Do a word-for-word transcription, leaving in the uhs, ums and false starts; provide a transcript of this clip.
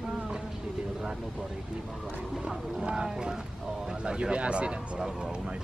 Del rano por el clima, por el agua o la lluvia ácida. Por algo, alguna.